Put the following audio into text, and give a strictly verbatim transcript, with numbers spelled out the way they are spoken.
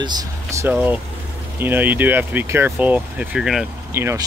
So, you know, you do have to be careful if you're gonna, you know,